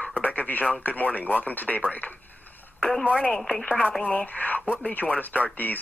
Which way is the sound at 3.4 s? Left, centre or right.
Centre.